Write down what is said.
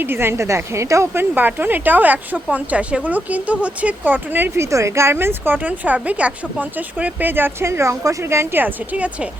ডিজাইনটা দেখেন, এটা ওপেন বাটন, এটাও 150। এগুলো কিন্তু হচ্ছে কটনের ভিতরে, garments cotton fabric, 150 করে পেয়ে যাচ্ছেন, রং কষের গ্যারান্টি আছে, ঠিক আছে।